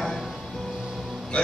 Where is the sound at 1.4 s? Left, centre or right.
Left.